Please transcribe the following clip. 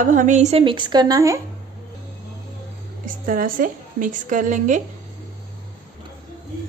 अब हमें इसे मिक्स करना है। इस तरह से मिक्स कर लेंगे।